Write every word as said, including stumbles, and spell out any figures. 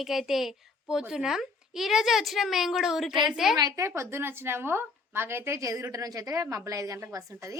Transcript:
అయితే పోతున్నాం. ఈ రోజు వచ్చినాం మేము కూడా ఊరికైతే. మేమైతే పొద్దున్న వచ్చినాము. మాకైతే జదిగుట్ట నుంచి అయితే మబ్బులు ఐదు గంటలకు బస్సు ఉంటది.